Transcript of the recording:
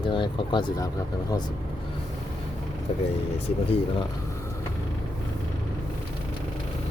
จักหน่อยก่อนสิดับครับ ให้มันฮอดสัก 10 นาทีก่อนเนาะ